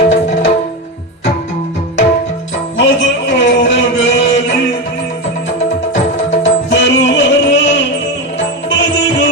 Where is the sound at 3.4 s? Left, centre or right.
Left.